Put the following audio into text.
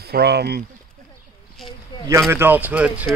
From young adulthood to